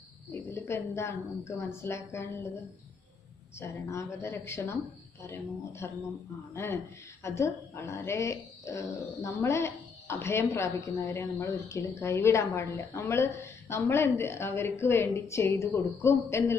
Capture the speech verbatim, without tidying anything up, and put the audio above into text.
ഇതിലിപ്പോൾ എന്താണ് നമുക്ക് മനസ്സിലാക്കാനുള്ളത്? ശരണാഗത രക്ഷണം പരമോധർമ്മം ആണ്. അത് വളരെ നമ്മളെ അഭയം പ്രാപിക്കുന്നവരെ നമ്മൾ ഒരിക്കലും കൈവിടാൻ പാടില്ല. നമ്മൾ നമ്മളെന്ത് അവർക്ക് വേണ്ടി ചെയ്തു കൊടുക്കും എന്നുള്ള.